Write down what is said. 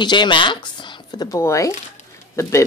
TJ Maxx for the boy, the